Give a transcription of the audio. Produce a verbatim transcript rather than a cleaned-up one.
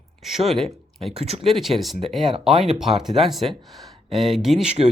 Şöyle, küçükler içerisinde eğer aynı partidense e, geniş gövdeli.